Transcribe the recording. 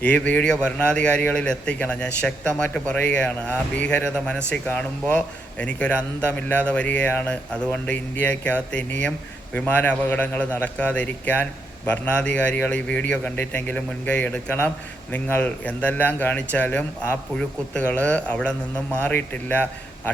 ഈ വീഡിയോ ഭരണാധികാരികളിൽ എത്തിക്കണം. ഞാൻ ശക്തമായിട്ട് പറയുകയാണ്. ആ ഭീകരത മനസ്സിൽ കാണുമ്പോൾ എനിക്കൊരു അന്തമില്ലാതെ വരികയാണ്. അതുകൊണ്ട് ഇന്ത്യക്കകത്ത് ഇനിയും വിമാന അപകടങ്ങൾ നടക്കാതിരിക്കാൻ ഭരണാധികാരികൾ ഈ വീഡിയോ കണ്ടിട്ടെങ്കിലും മുൻകൈ എടുക്കണം. നിങ്ങൾ എന്തെല്ലാം കാണിച്ചാലും ആ പുഴുക്കുത്തുകൾ അവിടെ നിന്നും മാറിയിട്ടില്ല.